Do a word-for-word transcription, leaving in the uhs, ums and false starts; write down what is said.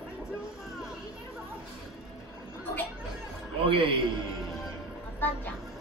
オッケー。オッケー。あったんじゃん。